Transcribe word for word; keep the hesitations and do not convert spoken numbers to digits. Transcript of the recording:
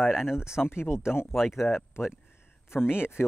I know that some people don't like that, but for me it feels